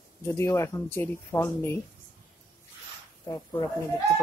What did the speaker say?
যদিও এখন চেরি ফল নেই। তারপর আপনি দেখতে।